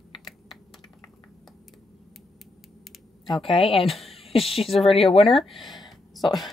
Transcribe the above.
Okay, and she's already a winner. So.